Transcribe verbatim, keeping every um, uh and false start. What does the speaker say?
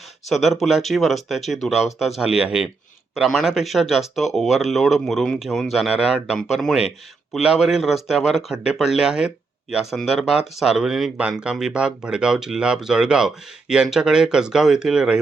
सदर पुलाची व रस्त्याची दुरावस्था झाली आहे. प्रमाणापेक्षा जास्त ओव्हरलोड मुरूम घेऊन जाणाऱ्या डंपरमुळे पुलावरील रस्त्यावर खड्डे पडले आहेत. या संदर्भात सार्वजनिक बांधकाम विभाग, भडगाव, जिल्हा जळगाव यांच्याकडे कजगाव येथील रहिवासी.